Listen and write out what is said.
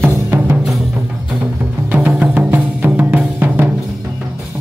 (no speech)